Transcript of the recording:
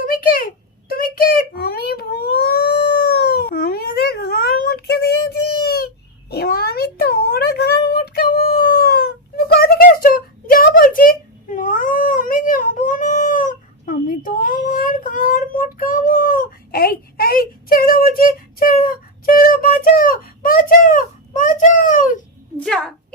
তুমি কে? তুমি কে? আমি ভূত। আমি ওদের ঘাড় মটকে দিয়েছি, এবার আমি তোর ঘাড় মটকাবো। তুমি কোথা থেকে এসছো? যাও বলছি। না, আমি যাবো না, আমি তো আমার ঘাড় মটকাবো। এই এই, ছেড়ে দাও বলছি, ছেড়ে দাও, ছেড়ে দাও, বাঁচাও, বাঁচাও, বাঁচাও। যা।